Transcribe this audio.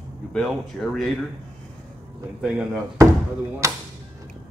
Your belt, your aerator. Same thing on the other one.